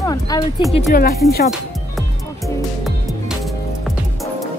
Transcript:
On, I will take you to a Lhaphing shop. Okay.